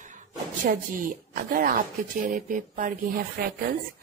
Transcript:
अच्छा जी, अगर आपके चेहरे पे पड़ गए हैं फ्रैकल्स।